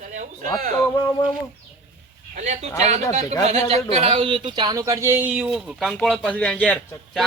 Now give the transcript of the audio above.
વાત તો હમણાં. અલ્યા, તું ચાનું આ બધા ભેગા કર કે મને ચક્કર થયા છે ડોહા. આવ્યું છે. તું ચાનું કરજે, ઈ કંકોળો પછી વેંજેર. ચા.